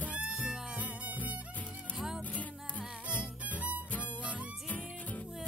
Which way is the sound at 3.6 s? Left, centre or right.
Right.